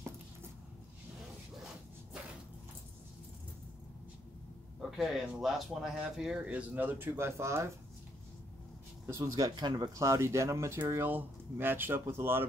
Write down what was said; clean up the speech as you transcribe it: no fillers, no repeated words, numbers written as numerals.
Okay, and the last one I have here is another 2x5. This one's got kind of a cloudy denim material matched up with a lot of